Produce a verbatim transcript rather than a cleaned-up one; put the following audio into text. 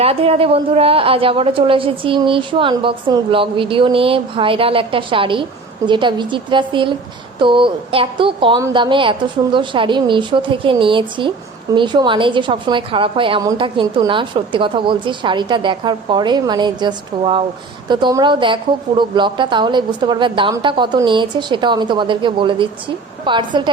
রাধে রাধে বন্ধুরা, আজ আবারও চলে এসেছি মিশো unboxing blog video নিয়ে। ভাইরাল একটা শাড়ি, যেটা বিচিত্রা সিল্ক। তো এত কম দামে এত সুন্দর শাড়ি মিশো থেকে নিয়েছি। মিশো মানেই যে সবসময় খারাপ হয় এমনটা কিন্তু না, সত্যি কথা বলছি। শাড়িটা দেখার পরে মানে জাস্ট ওয়াও। তো তোমরাও দেখো পুরো ব্লগটা, তাহলে বুঝতে পারবে দামটা কত নিয়েছে, সেটাও আমি তোমাদেরকে বলে দিচ্ছি। পার্সেলটা।